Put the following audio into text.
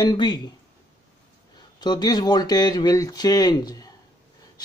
B. So this voltage will change.